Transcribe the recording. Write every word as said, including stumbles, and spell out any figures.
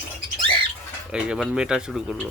এই এবার মেয়েটা শুরু করলো।